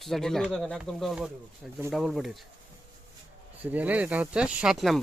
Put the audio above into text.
ঢিলা। দেখেন, একদম ডবল বডি। একদম ডাবল বডির। সিরিয়ালের এটা হচ্ছে 7 নাম্বার।